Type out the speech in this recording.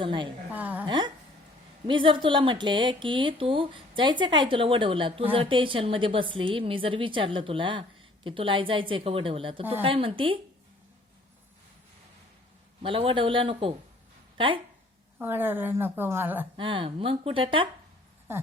नाही. हा. हा? मी जर तुला म्हटले की तू जायचं काय तुला वडवला, तू जर टेन्शन मध्ये बसली, मी जर विचारलं तुला की तुला आई जायचंय का वडवला, तर तू काय म्हणती? मला वडवला नको काय? वडवलं नको मला. हा, मग कुठं टाक?